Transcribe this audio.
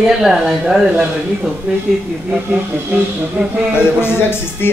La entrada del arreglito. La de por sí ya existía.